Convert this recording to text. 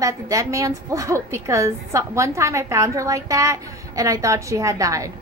That's a dead man's float, because one time I found her like that and I thought she had died.